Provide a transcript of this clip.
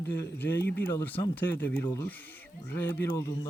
R'yi 1 alırsam T de 1 olur. R 1 olduğundan